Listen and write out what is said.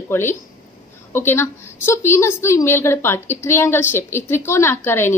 ತಿಳ್ಕೊಳ್ಳಿ, ಓಕೆನಾ? So penis ಈ ಮೇಲ್ಗಡೆ ಪಾರ್ಟ್, ಈ ಟ್ರಿಯಾಂಗಲ್ ಶೇಪ್, ಈ ತ್ರಿಕೋನ ಆಕಾರ.